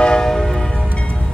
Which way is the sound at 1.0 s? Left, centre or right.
Left.